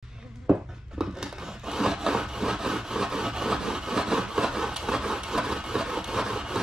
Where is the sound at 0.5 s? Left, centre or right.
Centre.